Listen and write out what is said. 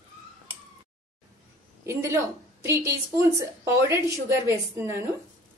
ఇందులో 3 tea spoons powdered sugar వేస్తున్నాను.